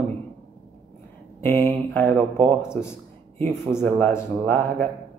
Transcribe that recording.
Em aeroportos e fuselagem larga.